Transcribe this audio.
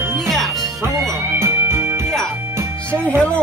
Yes, hello. Yeah, say hello.